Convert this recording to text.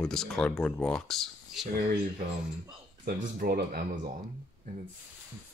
With this cardboard box. So. So I've just brought up Amazon, and it's